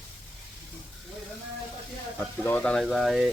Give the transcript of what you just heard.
Ati ko tanay tayo.